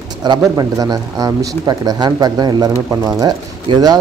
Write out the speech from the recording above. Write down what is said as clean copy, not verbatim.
Rubber pant தானே, machine back hand back தான் எல்லாருமே பண்ணுவாங்க. ஏதாவது.